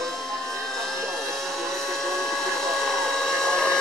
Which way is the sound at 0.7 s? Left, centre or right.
Centre.